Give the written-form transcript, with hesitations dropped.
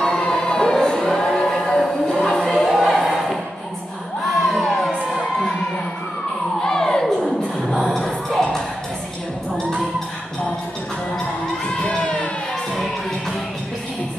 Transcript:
Things pop, things stop, ride through the A, drop top. This here on me, all through the club, on security. So good, can't keep his hands.